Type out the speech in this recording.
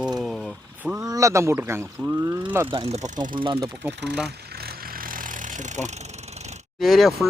ஃபுல்லாக தான் போட்டிருக்காங்க. ஃபுல்லாக தான். இந்த பக்கம் ஃபுல்லாக, அந்த பக்கம் ஃபுல்லாக. சரி, போகலாம். ஏரியா.